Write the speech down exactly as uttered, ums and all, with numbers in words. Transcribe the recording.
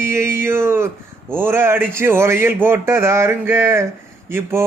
ஐயோ, ஊற அடிச்சு உலையில் போட்டதாருங்க இப்போ.